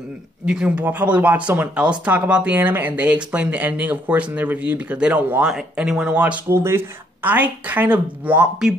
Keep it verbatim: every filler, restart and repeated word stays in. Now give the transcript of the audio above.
You can probably watch someone else talk about the anime and they explain the ending, of course, in their review because they don't want anyone to watch School Days. I kind of want people